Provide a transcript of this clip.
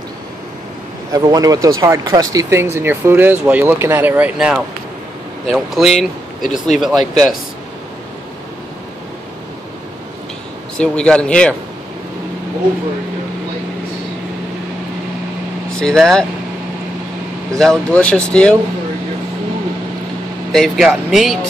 Ever wonder what those hard, crusty things in your food is? Well, you're looking at it right now. They don't clean, they just leave it like this. See what we got in here. Over your plates. See that? Does that look delicious to you? Over your food. They've got meat.